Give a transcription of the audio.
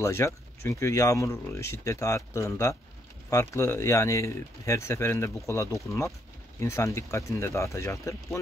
Olacak. Çünkü yağmur şiddeti arttığında farklı, yani her seferinde bu kola dokunmak insan dikkatini de dağıtacaktır.